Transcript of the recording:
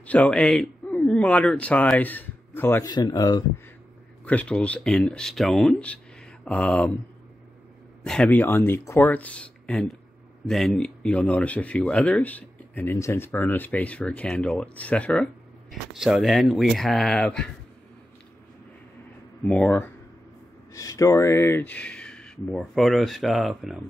So a moderate size collection of crystals and stones, heavy on the quartz, and then you'll notice a few others, an incense burner, space for a candle, etc. So then we have more storage, more photo stuff, and